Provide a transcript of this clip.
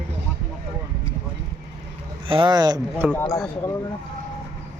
হ্যাঁ।